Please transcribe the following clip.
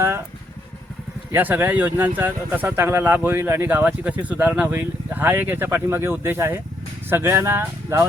या सगळ्या योजनांचा कसा चांगला लाभ होईल आणि गावाची कशी सुधारणा होईल, हा एक याच्या पाठीमागे उद्देश आहे. सगळ्यांना गावात.